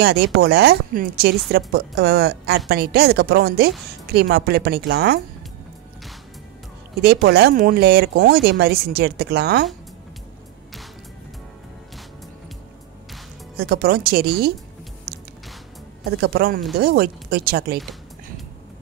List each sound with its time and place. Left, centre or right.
0.0 s speech: right
7.2 s speech: right
13.6 s speech: right
16.2 s speech: right